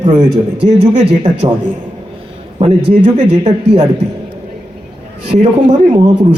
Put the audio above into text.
প্রয়োজনে, যে যুগে যেটা চলে, মানে যে যুগে যেটা টিআরপি, সেই রকমভাবেই মহাপুরুষ।